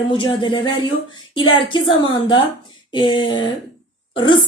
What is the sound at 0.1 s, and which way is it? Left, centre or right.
Speech, left.